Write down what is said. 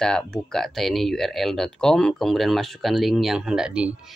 Kita buka tinyurl.com, kemudian masukkan link yang hendak di